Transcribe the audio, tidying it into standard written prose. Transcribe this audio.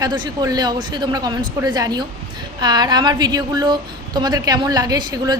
একাদশী করলে অবশ্যই তোমরা কমেন্টস করে জানিও। আর আমার ভিডিওগুলো তোমাদের কেমন লাগে সেগুলো।